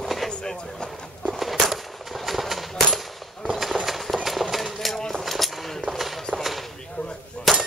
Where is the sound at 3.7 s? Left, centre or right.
Right.